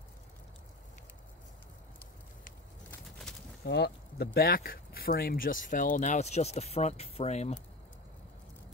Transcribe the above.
The back frame just fell. Now it's just the front frame.